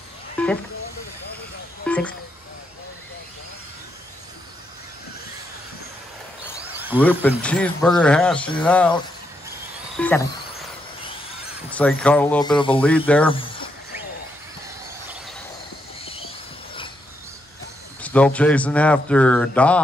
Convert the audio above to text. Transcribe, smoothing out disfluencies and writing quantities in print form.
Fifth. Sixth. Gloop and Cheeseburger hashing it out. Seventh. Looks like caught a little bit of a lead there. Still chasing after Don.